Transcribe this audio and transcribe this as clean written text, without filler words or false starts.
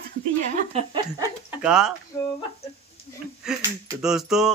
का? तो दोस्तों।